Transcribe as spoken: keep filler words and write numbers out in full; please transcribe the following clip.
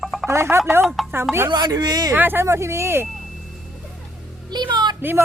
อะไรครับเร็วสามวิ ชั้นวางทีวี อ่าชั้นวางทีวี รีโมท รีโม